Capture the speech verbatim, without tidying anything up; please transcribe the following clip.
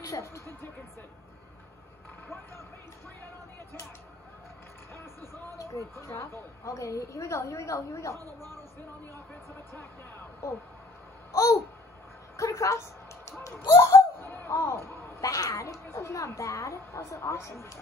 Shift. Great job. Okay, here we go, here we go, here we go. Oh. Oh! Cut across. Oh! Oh, bad. That was not bad. That was an awesome shot.